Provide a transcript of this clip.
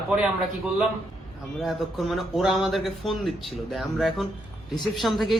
পরে আমরা কি করলাম, আমরা এতক্ষণ মানে ওরা আমাদেরকে ফোন দিচ্ছিল, তাই আমরা এখন রিসেপশন থেকে।